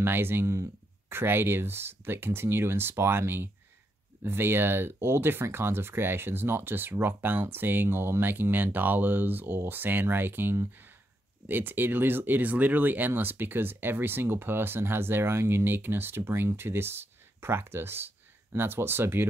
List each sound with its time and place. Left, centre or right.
0.0 s speech: right